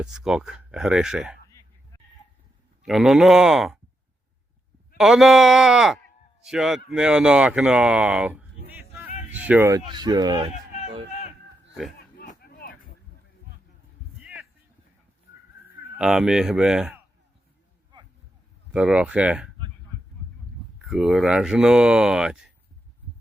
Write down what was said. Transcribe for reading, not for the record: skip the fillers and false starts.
Скок Гриші. Оно-но! Оно! Чот не онокнув. Чот, чот. А міг би трохи куражнуть.